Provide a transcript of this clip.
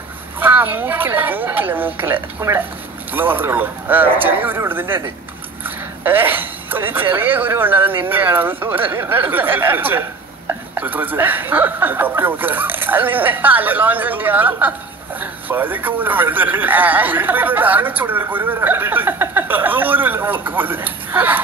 ആ, മൂക്കില്. മൂക്കില്, മൂക്കില്. ഇവിടെ. എന്നാ മാത്രമേ ഉള്ളൂ. ചെറിയ ഗുരുവുണ്ട് നിന്റെ തന്നെ. ഒരു ചെറിയ ഗുരു ഉണ്ട്, അത് നിന്നെയാണോ സൂരജിന്റെ അടുത്ത്? തപ്പി നോക്ക. അത് നിന്നെ അല്ല, ലോഞ്ചിന്റെയോ? ഭാര്യക്ക് പോലും വേണ്ടേ? വീട്ടിൽ തന്നെ ആലോചിച്ചൂടെ ഒരു ഗുരു വരാൻ വേണ്ടിട്ട്? അതുപോലും ഇല്ല മൂക്ക് പോലും.